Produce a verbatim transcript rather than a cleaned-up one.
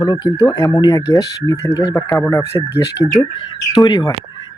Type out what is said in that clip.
হলেও কিন্তু ammonia gas, methane gas বা carbon dioxide gas কিন্তু তৈরি হয়।